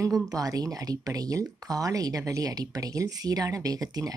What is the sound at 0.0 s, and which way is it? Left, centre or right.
Speech, right.